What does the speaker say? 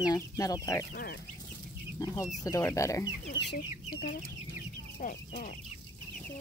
The metal part. Alright. That holds the door better. Let's see. I got it. Right, alright.